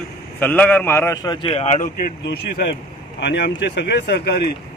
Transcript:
सल्लागार महाराष्ट्राचे ॲडव्होकेट जोशी साहेब आणि आमचे सगळे सहकारी.